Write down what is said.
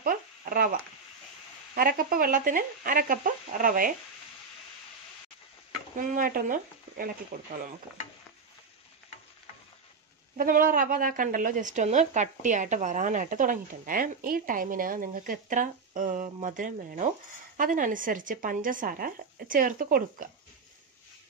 റവ, അരക്കപ്പ് വെള്ളത്തിന് അരക്കപ്പ് റവയെ നന്നായിട്ടൊന്ന് ഇളക്കി കൊടുക്കാം നമുക്ക്. അപ്പം നമ്മൾ റവ അതാ കണ്ടല്ലോ, ജസ്റ്റ് ഒന്ന് കട്ടിയായിട്ട് വരാനായിട്ട് തുടങ്ങിയിട്ടുണ്ട്. ഈ ടൈമിന് നിങ്ങൾക്ക് എത്ര മധുരം വേണോ അതിനനുസരിച്ച് പഞ്ചസാര ചേർത്ത് കൊടുക്കുക.